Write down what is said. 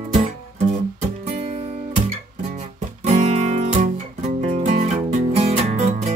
(no speech)